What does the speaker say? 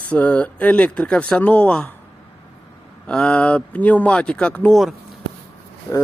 Електрика вся нова. Пневматика Кнор.